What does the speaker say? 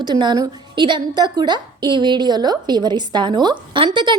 ఇదంతా కూడా ఈ వీడియోలో వివరిస్తాను. అంతకంటే